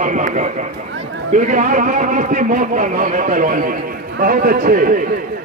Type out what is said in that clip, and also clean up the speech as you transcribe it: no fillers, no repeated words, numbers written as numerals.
क्योंकि आर पार कुश्ती मौत का नाम है पहलवान जी। बहुत अच्छे।